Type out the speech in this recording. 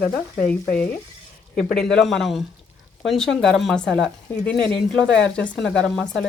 కదా, వేగిపోయాయి. ఇప్పుడు ఇందులో మనం కొంచెం గరం మసాలా, ఇది నేను ఇంట్లో తయారు చేసుకున్న గరం మసాలా.